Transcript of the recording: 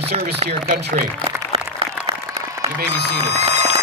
Service to your country. You may be seated.